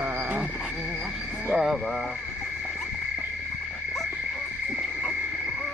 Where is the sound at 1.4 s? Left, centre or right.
Centre.